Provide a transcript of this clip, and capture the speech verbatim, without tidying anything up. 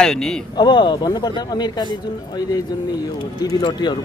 आयो नि। अब भन्नुपर्दा अमेरिकाले जुन अहिले जुन यो डिभी लटरीहरू।